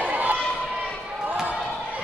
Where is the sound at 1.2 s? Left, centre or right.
Centre.